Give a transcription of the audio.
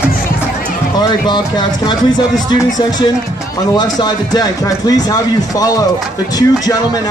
All right, Bobcats, can I please have the student section on the left side of the deck? Can I please have you follow the two gentlemen